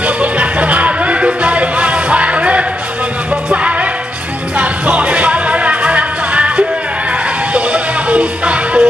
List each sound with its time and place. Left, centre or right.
0.0 s music: right